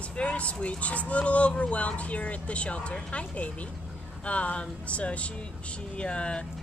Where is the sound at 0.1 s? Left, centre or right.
Left.